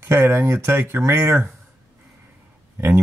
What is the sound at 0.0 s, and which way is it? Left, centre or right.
Speech, right.